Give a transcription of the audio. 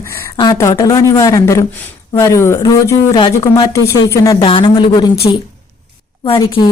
ఆ తోటలోని వారందరూ వారు రోజు రాజకుమార్తె చేయుచున్న దానముల గురించి వారికి.